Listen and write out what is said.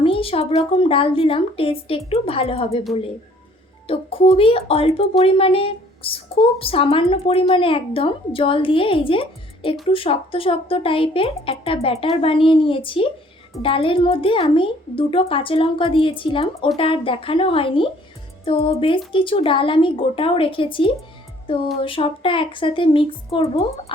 আমি সব রকম ডাল দিলাম, টেস্ট একটু ভালো হবে বলে। তো খুবই অল্প পরিমাণে, খুব সামান্য পরিমাণে একদম জল দিয়ে এই যে একটু শক্ত শক্ত টাইপের একটা ব্যাটার বানিয়ে নিয়েছি। ডালের মধ্যে আমি দুটো কাঁচা লঙ্কা দিয়েছিলাম, ওটা আর দেখানো হয়নি। তো বেশ কিছু ডাল আমি গোটাও রেখেছি। তো সবটা একসাথে মিক্স করব।